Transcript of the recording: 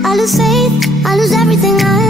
I lose faith, I lose everything I.